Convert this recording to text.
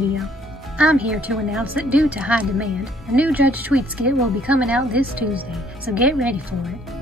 I'm here to announce that due to high demand, a new Judge Tweet skit will be coming out this Tuesday, so get ready for it.